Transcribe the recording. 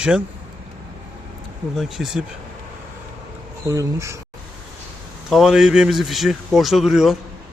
Buradan kesip koyulmuş. Tavan airbag'imizin fişi boşta duruyor.